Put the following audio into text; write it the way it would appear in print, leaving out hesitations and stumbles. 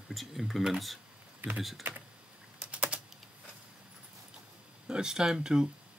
which implements the visitor. Now it's time to